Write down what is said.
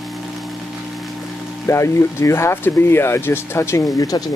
Now, do you have to be just touching? You're touching.